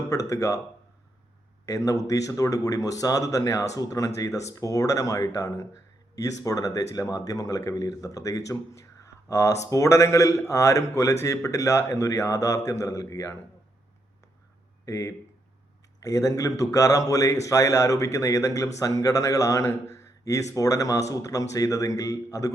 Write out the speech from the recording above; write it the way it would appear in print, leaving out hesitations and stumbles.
പ്പെടുത്തുക എന്ന ഉദ്ദേശത്തോടു കൂടി മൊസാദ് തന്നെ ആസൂത്രണം ചെയ്ത സ്ഫോടനമായിട്ടാണ് ഈ സ്ഫോടനത്തെ ചില മാധ്യമങ്ങളൊക്കെ വിലയിരുത്തുന്നത്. പ്രത്യേകിച്ചും സ്ഫോടനങ്ങളിൽ ആരും കൊല ചെയ്യപ്പെട്ടില്ല എന്നൊരു യാഥാർത്ഥ്യം നിലനിൽക്കുകയാണ്. ഈ ഏതെങ്കിലും തുക്കാറാം പോലെ ഇസ്രായേൽ ആരോപിക്കുന്ന ഏതെങ്കിലും സംഘടനകളാണ് ഈ സ്ഫോടനം ആസൂത്രണം ചെയ്തതെങ്കിൽ അത്